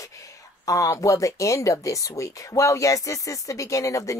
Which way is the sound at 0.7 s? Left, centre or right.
Left.